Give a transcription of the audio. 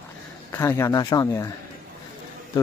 看一下那上面。都。